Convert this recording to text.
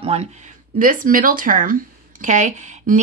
This middle term, okay,